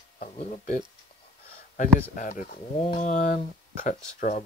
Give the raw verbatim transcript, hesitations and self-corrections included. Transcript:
a little bit. I just added one cut strawberry.